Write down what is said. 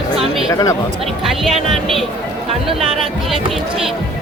స్వామి మరి కళ్యాణాన్ని కన్నులారా తిలకించి.